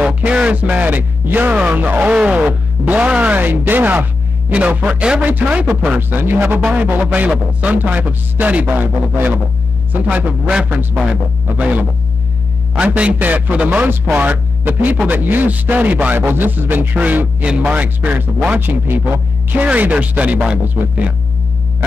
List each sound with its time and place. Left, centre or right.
0.0 s speech: centre
2.1 s music: centre
2.8 s a man's voice: right
6.6 s a man's voice: right
10.5 s music: centre
11.5 s a man's voice: right